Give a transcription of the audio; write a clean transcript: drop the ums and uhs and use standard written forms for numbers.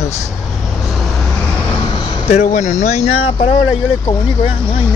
Pero bueno, no hay nada para ahora, yo les comunico ya, no hay nada.